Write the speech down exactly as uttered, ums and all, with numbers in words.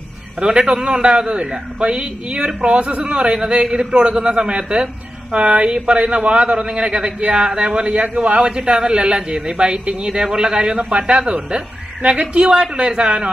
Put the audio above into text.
അതുകൊണ്ടിട്ടൊന്നും ഉണ്ടാകത്തതില്ല. അപ്പൊ ഈ ഈ ഒരു പ്രോസസ്സ് എന്ന് പറയുന്നത് ഇതിട്ട് കൊടുക്കുന്ന സമയത്ത് ഈ പറയുന്ന വാ തുറന്നിങ്ങനെ കിതയ്ക്കുക, അതേപോലെ ഇയാൾക്ക് വാ വെച്ചിട്ടാണല്ലോ എല്ലാം ചെയ്യുന്നത്. ഈ ബൈറ്റിങ് ഇതേപോലുള്ള കാര്യമൊന്നും പറ്റാത്തതുകൊണ്ട് നെഗറ്റീവായിട്ടുള്ള ഒരു സാധനമാണ്.